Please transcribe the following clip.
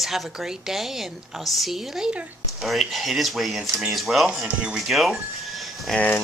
Have a great day, and I'll see you later. All right, it is weigh in for me as well, and here we go. And